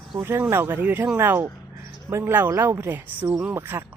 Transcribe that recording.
ผู้เทิงเล้าก็อยู่เทิงเล้า เบิ่งเล้าลาวพุ้นเด้ สูงบักคัก